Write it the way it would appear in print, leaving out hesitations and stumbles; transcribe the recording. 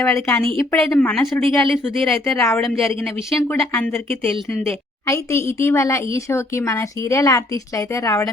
కానీ ఇప్పుడైతే మన సుడిగాలి సుధీర్ అయితే రావడం జరిగిన విషయం కూడా అందరికీ తెలిసిందే. అయితే ఇటీవల ఈ షోకి మన సీరియల్ ఆర్టిస్టులు అయితే రావడం.